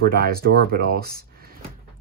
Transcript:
Hybridized orbitals.